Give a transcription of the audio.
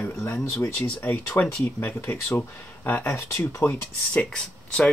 lens, which is a 20 megapixel f2.6. So